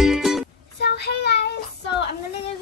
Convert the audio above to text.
So hey guys, so I'm gonna give